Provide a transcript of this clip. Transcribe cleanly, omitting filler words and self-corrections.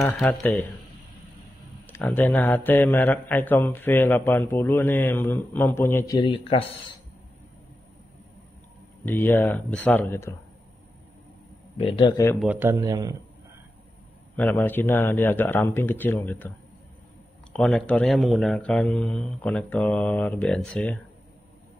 HT. Antena HT merek Icom V80 ini mempunyai ciri khas, dia besar gitu. Beda kayak buatan yang merek-merek Cina, dia agak ramping kecil gitu. Konektornya menggunakan konektor BNC.